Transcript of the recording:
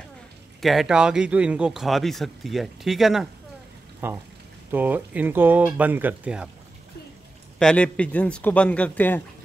Cat आ गई तो इनको खा भी सकती है, ठीक है ना? हाँ, तो इनको बंद करते हैं आप। पहले पिजन्स को बंद करते हैं।